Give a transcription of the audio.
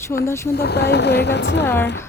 সন্ধ্যা সন্ধ্যা প্রায় হয়ে গেছে, আর